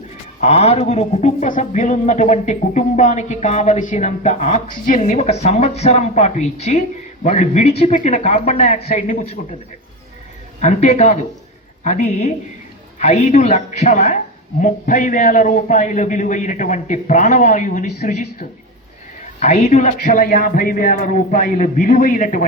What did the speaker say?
ఆరుగురు కుటుంబ సభ్యులున్నటువంటి కుటుంబానికి కావలసినంత ఆక్సిజన్ని ఒక సంవత్సరం పాటు ఇచ్చి వాళ్ళు విడిచిపెట్టిన కార్బన్ డైఆక్సైడ్ని పుచ్చుకుంటుంది. అంతేకాదు, అది 5,30,000 రూపాయల విలువైనటువంటి ప్రాణవాయువుని సృజిస్తుంది. 5,50,000 రూపాయల విలువైనటువంటి.